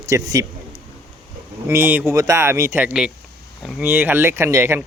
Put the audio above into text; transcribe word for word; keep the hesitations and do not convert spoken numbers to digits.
เจ็ดสิบ มีคูโบต้า มีแท็กเหล็ก มีคันเล็กคันใหญ่คัน